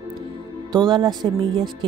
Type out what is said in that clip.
Todas las semillas que